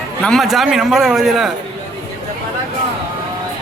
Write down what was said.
நம்ம சாமி நம்மளே வழியில.